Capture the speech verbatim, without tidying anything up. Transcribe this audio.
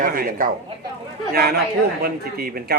ตีเป็นเก้า ยาเนาะภูมิเพิ่นสิตีเป็นเก้า